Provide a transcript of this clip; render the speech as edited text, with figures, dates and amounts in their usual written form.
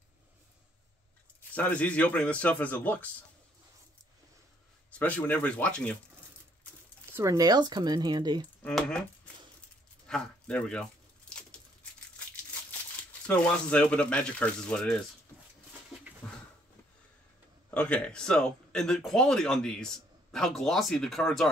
It's not as easy opening this stuff as it looks. Especially when everybody's watching you. That's where nails come in handy. Mm-hmm. Ha, there we go. It's been a while since I opened up Magic cards is what it is. Okay, so, and the quality on these, how glossy the cards are.